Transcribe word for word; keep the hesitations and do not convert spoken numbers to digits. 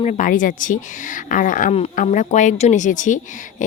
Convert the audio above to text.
আমরা বাড়ি যাচ্ছি। আর আমরা কয়েকজন এসেছি।